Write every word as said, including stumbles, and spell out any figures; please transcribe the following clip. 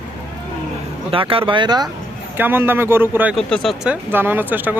ঢাকার ভাইরা কেমন দামে গরু ক্রয় করতে চাচ্ছে জানানোর চেষ্টা।